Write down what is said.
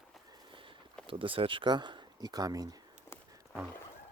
To deseczka i kamień. O.